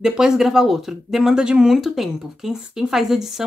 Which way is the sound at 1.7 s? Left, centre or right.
Centre.